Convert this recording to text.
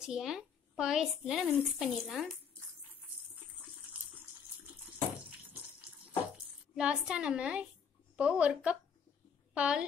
பாயசத்தில் நம்ம மிக்ஸ் பண்ணிடலாம். லாஸ்ட்டாக நம்ம இப்போது 1 கப் பால்.